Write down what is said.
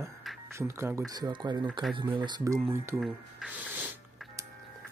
Junto com a água do seu aquário. No caso meu, ela subiu muito.